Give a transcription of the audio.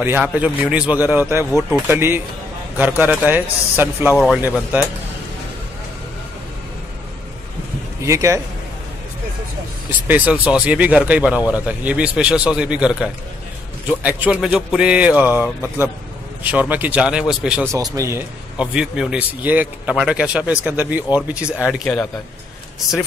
और यहाँ पे जो म्यूनीस वगैरह होता है वो टोटली घर का रहता है, सनफ्लावर ऑयल में बनता है। ये क्या है? स्पेशल सॉस, ये भी घर का ही बना हुआ रहता है। ये भी स्पेशल सॉस, ये भी घर का है। जो एक्चुअल में जो पूरे मतलब शौरमा की जान है वो स्पेशल सॉस में ही है। और विथ म्यूनिस, ये टमाटो केचप है, इसके अंदर भी और भी चीज़ ऐड किया जाता है। सिर्फ।